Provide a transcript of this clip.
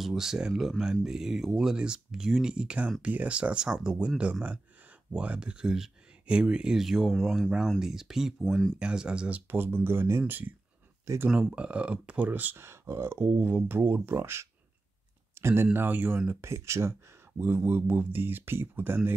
Was saying, look, man, all of this unity camp BS, that's out the window, man. Why? Because here it is, you're running around these people, and as Paul's been going into, they're gonna put us over broad brush. And then now you're in the picture with these people. Then they